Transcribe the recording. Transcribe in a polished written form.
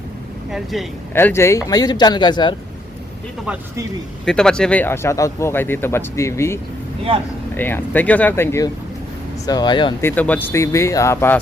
LJ. LJ. May YouTube channel ka, sir? Tito Batch TV. Tito Batch TV. Shout out po kay Tito Batch TV. Ingat. Ayan. Thank you, sir. Thank you. So, ayun. Tito Batch TV. Pa